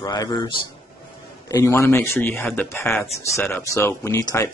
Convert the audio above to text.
Drivers, and you want to make sure you have the paths set up. So when you type